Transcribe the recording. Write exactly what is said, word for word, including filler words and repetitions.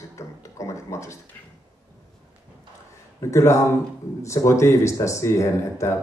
Sitten, mutta kommentit matsista. No kyllähän se voi tiivistää siihen, että.